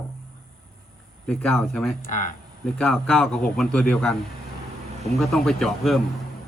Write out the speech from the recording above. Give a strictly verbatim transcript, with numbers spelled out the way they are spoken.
เลขเก้าใช่ไหม อ่า เลขเก้าเก้ากับหกมันตัวเดียวกัน ผมก็ต้องไปเจาะเพิ่ม